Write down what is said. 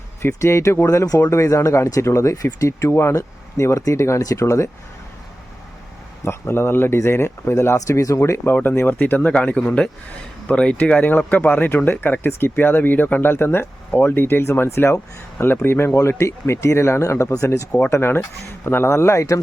58 കൂടുതലും fold vice ആണ് കാണിച്ചിട്ടുള്ളത്. 52 ആണ് നിവർത്തിയിട്ട് കാണിച്ചിട്ടുള്ളത്. നല്ല നല്ല ഡിസൈന്. അപ്പോൾ ഇത് ലാസ്റ്റ് പീസും കൂടി ബാബുട്ടൻ നിവർത്തിയിട്ടെന്ന് കാണിക്കുന്നുണ്ട്. ഇപ്പോൾ റേറ്റ് കാര്യങ്ങളൊക്കെ പറഞ്ഞിട്ടുണ്ട്. കറക്റ്റ് സ്കിപ്പ് ചെയ്യാതെ വീഡിയോ കണ്ടാൽ തന്നെ ഓൾ ഡീറ്റെയിൽസ് മനസ്സിലാവും. നല്ല പ്രീമിയം ക്വാളിറ്റി മെറ്റീരിയലാണ്, 100% കോട്ടൺ ആണ്. അപ്പോൾ നല്ല നല്ല ഐറ്റംസ്.